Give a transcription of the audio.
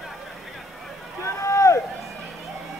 Get it!